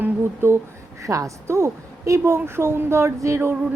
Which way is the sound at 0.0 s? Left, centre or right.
Right.